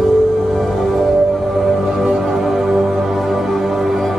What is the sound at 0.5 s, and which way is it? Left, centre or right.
Music, centre.